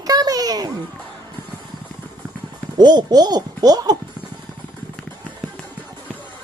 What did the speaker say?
Coming! Oh, oh, oh!